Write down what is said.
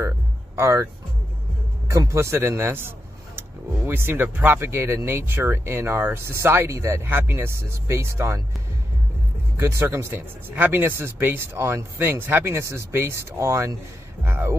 Are complicit in this. We seem to propagate a nature in our society that happiness is based on good circumstances. Happiness is based on things. Happiness is based on